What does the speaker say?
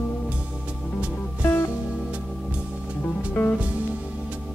(no speech)